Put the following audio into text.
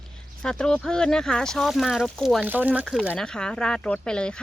ศัตรูพืชนะคะ ชอบมารบกวนต้นมะเขือนะคะ ราดรดไปเลยค่ะ